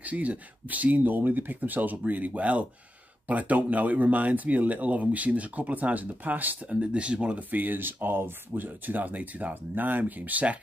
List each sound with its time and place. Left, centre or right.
0.0 s speech: right
7.5 s speech: right